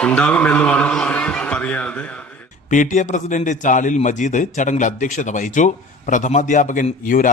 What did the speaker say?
ഉണ്ടാകുമെന്നുമാണ് പറയാറുള്ളത്. PTA president ചാലിൽ മജീദ് ചടങ്ങിൽ അധ്യക്ഷത വഹിച്ചു. പ്രഥമാധ്യാപകൻ യു.